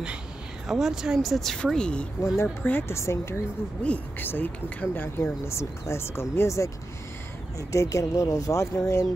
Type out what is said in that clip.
A lot of times it's free when they're practicing during the week, so you can come down here and listen to classical music. I did get a little Wagner in.